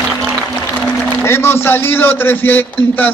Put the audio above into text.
Hemos salido 300.